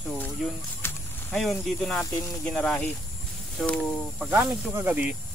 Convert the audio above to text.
So yun. Ngayon dito natin ginarahe. So paggamit ko kagabi,